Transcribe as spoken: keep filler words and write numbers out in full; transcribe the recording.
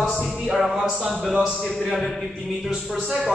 Velocity or a constant velocity of three hundred fifty meters per second.